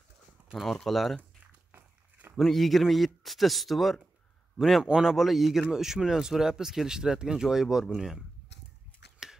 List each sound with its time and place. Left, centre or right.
0.6 s speech: centre
1.7 s a sound: right
2.3 s speech: centre